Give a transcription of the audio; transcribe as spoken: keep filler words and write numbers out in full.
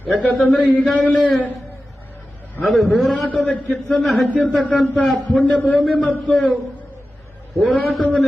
ಯಾಕಂತಂದ್ರೆ ಈಗಾಗಲೇ ಅದು ಹೋರಾಟದ ಕಿಚ್ಚನ್ನು ಹಚ್ಚಿರ್ತಕ್ಕಂಥ ಪುಣ್ಯಭೂಮಿ ಮತ್ತು ಹೋರಾಟದ.